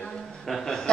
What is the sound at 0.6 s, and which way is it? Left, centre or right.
Chuckle, centre.